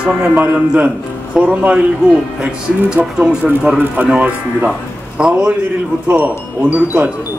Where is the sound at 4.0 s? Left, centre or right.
Right.